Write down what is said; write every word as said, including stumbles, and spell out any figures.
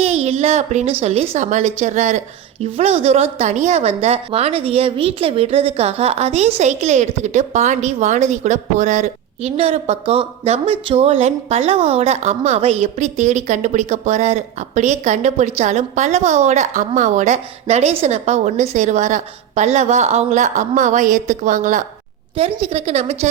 இல்லை அப்படின்னு சொல்லி சமாளிச்சிடுறாரு. இவ்வளவு தூரம் தனியாக வந்த வானதியை வீட்டில் விடுறதுக்காக அதே சைக்கிளை எடுத்துக்கிட்டு பாண்டி வானதி கூட போறாரு. இன்னொரு பக்கம் நம்ம சோழன் பல்லவாவோட அம்மாவை எப்படி தேடி கண்டுபிடிக்க போறாரு? அப்படியே கண்டுபிடிச்சாலும் பல்லவாவோட அம்மாவோட நடேசனப்பா ஒன்று சேருவாரா? பல்லவா அவங்கள அம்மாவா ஏற்றுக்குவாங்களா? தெரிஞ்சுக்கிறதுக்கு நம்ம.